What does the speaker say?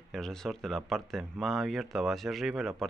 El resorte, la parte más abierta va hacia arriba y la parte